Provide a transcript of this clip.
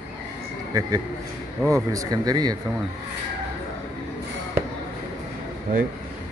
اوه، في الإسكندرية كمان. هاي.